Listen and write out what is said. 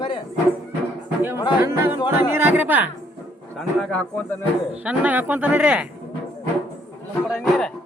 ನೀರು ಹಾಕ್ರಿಪ್ಪ. ಸಣ್ಣಾಗ ಹಾಕೊಂತ ನಡ್ರಿ. ಸಣ್ಣಗೆ ಹಾಕೊಂತ ನಡ್ರಿ. ನೀರು.